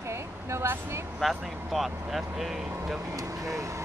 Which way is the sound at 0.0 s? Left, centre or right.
Right.